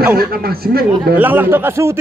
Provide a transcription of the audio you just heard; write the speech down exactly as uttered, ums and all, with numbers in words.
Lăng lăng tok asu.